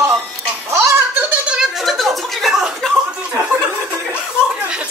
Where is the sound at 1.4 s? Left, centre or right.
Centre.